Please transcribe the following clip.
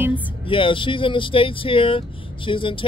Yeah, she's in the States here. She's in